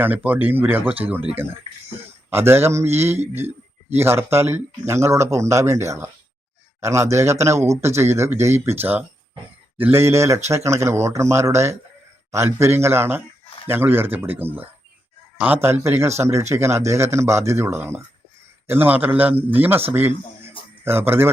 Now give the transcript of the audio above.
ഇപ്പോൾ ഡീൻ കുര്യാക്കോസ് ചെയ്തുകൊണ്ടിരിക്കുന്നത്. അദ്ദേഹം ഈ ഹർത്താലിൽ ഞങ്ങളോടൊപ്പം ഉണ്ടാവേണ്ടയാളാണ്. കാരണം അദ്ദേഹത്തിനെ വോട്ട് ചെയ്ത് വിജയിപ്പിച്ച ജില്ലയിലെ ലക്ഷക്കണക്കിന് വോട്ടർമാരുടെ താല്പര്യങ്ങളാണ് ഞങ്ങൾ ഉയർത്തിപ്പിടിക്കുന്നത്. ആ താല്പര്യങ്ങൾ സംരക്ഷിക്കാൻ അദ്ദേഹത്തിന് ബാധ്യതയുള്ളതാണ്. എന്ന് മാത്രമല്ല, നിയമസഭയിൽ പ്രതിപക്ഷ